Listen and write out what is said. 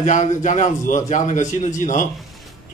加量子加那个新的技能。